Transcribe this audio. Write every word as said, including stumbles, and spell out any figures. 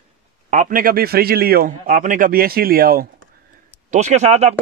आपने कभी फ्रिज ली हो, आपने कभी एसी लिया हो, तो उसके साथ आपको।